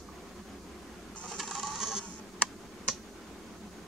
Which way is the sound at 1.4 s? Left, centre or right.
Centre.